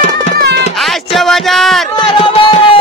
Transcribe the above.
আসছে বাজার।